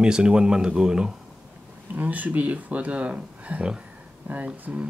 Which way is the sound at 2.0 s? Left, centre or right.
Right.